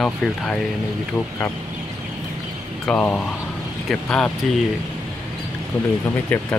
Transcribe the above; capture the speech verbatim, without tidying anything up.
ฟิลไทยใน YouTube ครับ ก็ เก็บภาพที่ คนอื่นเขาไม่เก็บกัน